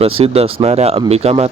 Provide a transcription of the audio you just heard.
प्रसिद्ध असणाऱ्या अंबिका.